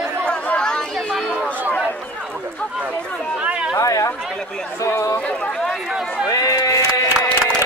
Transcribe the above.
Haya, so.